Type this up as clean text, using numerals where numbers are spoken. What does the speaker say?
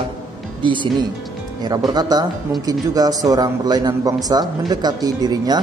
Di sini. Era berkata mungkin juga seorang berlainan bangsa mendekati dirinya.